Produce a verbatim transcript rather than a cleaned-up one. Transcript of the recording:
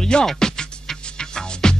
Yo.